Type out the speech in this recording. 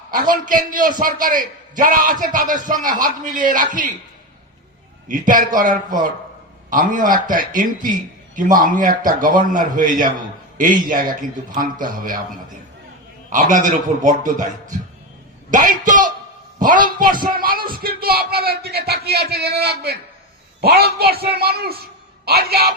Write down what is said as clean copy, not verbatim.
এখন কেন্দ্রীয় সরকারে যারা আছে তাদের সঙ্গে হাত মিলিয়ে রাখি, রিটায়ার করার পর আমিও একটা এমপি কিংবা আমিও একটা গভর্নর হয়ে যাব। এই জায়গা কিন্তু ভাঙতে হবে আপনাদের। আপনাদের ওপর বড্ড দায়িত্ব, দায়িত্ব। ভারতবর্ষের মানুষ কিন্তু আপনাদের দিকে তাকিয়ে আছে, জেনে রাখবেন। ভারতবর্ষের মানুষ আজকে।